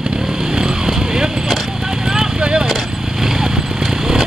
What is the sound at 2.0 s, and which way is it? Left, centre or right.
Vehicle, right.